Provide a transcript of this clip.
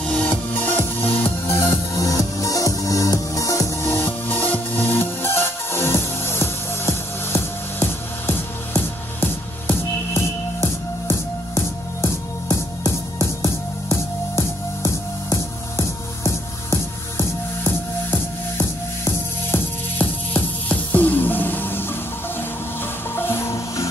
(no speech)